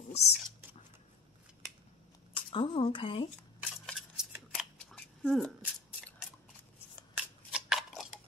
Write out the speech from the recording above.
Oh, okay. Hmm.